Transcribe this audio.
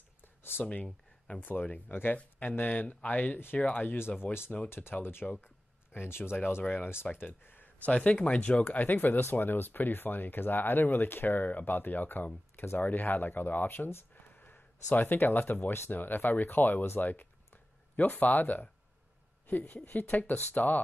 Swimming and floating, okay? And then I used a voice note to tell the joke, and she was like, that was very unexpected. So I think my joke, I think for this one, it was pretty funny because I didn't really care about the outcome because I already had like other options. So I think I left a voice note. If I recall, it was like, your father, he take the star.